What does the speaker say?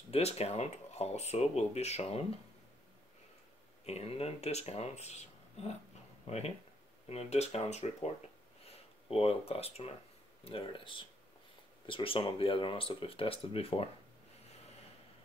Discount also will be shown in the discounts app right here, in the discounts report. Loyal customer. There it is. These were some of the other ones that we've tested before.